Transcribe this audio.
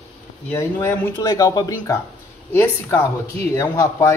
E aí não é muito legal para brincar. Esse carro aqui é um rapaz.